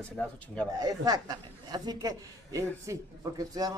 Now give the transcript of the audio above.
Se le da su chingada. Exactamente. Así que sí, porque estudiamos.